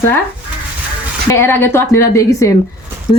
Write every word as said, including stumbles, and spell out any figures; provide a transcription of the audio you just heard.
এর আগে তো আপনারা দেখেছেন।